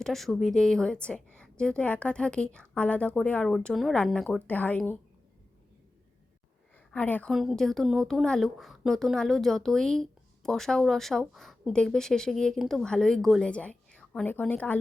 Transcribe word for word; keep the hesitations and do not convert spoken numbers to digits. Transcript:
সুবিধেই হয়েছে, যেহেতু একা থাকি, আলাদা করে আর ওর জন্য রান্না করতে হয়নি। আর এখন যেহেতু নতুন আলু, নতুন আলু যতই কষাও রসাও দেখবে শেষে গিয়ে কিন্তু ভালোই গলে যায়। অনেক অনেক আলু।